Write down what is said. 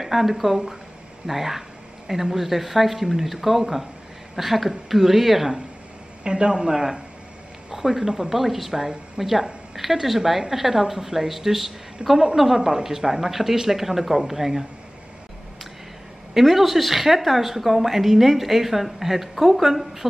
Aan de kook. Nou ja, en dan moet het even 15 minuten koken. Dan ga ik het pureren. En dan gooi ik er nog wat balletjes bij. Want ja, Gert is erbij en Gert houdt van vlees. Dus er komen ook nog wat balletjes bij. Maar ik ga het eerst lekker aan de kook brengen. Inmiddels is Gert thuisgekomen en die neemt even het koken van